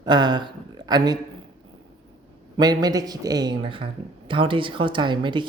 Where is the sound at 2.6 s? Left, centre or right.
Centre.